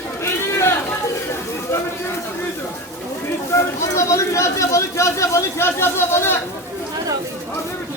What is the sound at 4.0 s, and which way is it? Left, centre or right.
Speech, left.